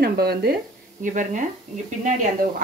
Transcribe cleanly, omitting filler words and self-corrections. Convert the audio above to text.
நம்ம வந்து இங்கே பாருங்க, இங்கே பின்னாடி அந்த